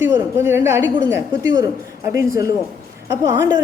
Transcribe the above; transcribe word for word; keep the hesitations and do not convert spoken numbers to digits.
வரும், கொஞ்சம் ரெண்டு அடி கொடுங்க புத்தி வரும் அப்படின்னு சொல்லுவோம். அப்போ ஆண்டவர்.